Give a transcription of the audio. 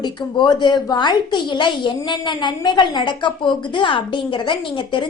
குடிக்கும் போது வாழ்க்கையில என்னென்ன நன்மைகள் நடக்க போகுது அப்படிங்கிறத நீங்க தெரிஞ்சு.